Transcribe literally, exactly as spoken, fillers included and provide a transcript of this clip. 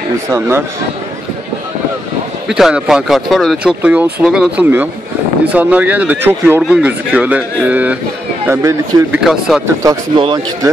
İnsanlar. Bir tane pankart var, öyle çok da yoğun slogan atılmıyor. İnsanlar genelde de çok yorgun gözüküyor. Öyle e, yani belli ki birkaç saattir Taksim'de olan kitle.